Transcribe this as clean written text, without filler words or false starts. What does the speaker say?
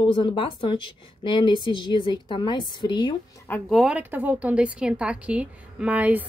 Usando bastante, né, nesses dias aí que tá mais frio. Agora que tá voltando a esquentar aqui, mas